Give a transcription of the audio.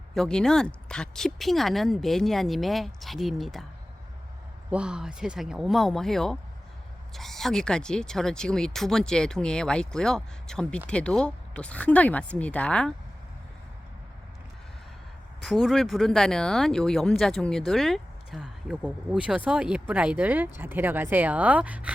여기는 다 keeping하는 매니아님의 자리입니다. 와, 세상에 어마어마해요. 저기까지. 저는 지금 이 두 번째 동에 와 있고요. 저 밑에도 또 상당히 많습니다. 불을 부른다는 요 염자 종류들, 자, 요거 오셔서 예쁜 아이들 자 데려가세요.